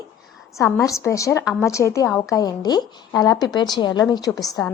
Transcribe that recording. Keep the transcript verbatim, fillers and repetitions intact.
Summer special అమ్మ చేతి ఆవకాయ అండి. ఎలా ప్రిపేర్ చేయాలో మీకు చూపిస్తాను.